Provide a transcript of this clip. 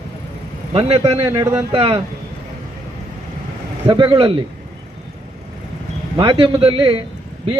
ಮೊನ್ನೆ ತಾನೇ ನಡೆದಂಥ ಸಭೆಗಳಲ್ಲಿ ಮಾಧ್ಯಮದಲ್ಲಿ ಬಿ.